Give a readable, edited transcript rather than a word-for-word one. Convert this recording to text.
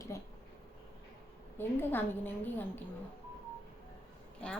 எங்கே காமிக்கணும்? எங்கே காமிக்கணும்?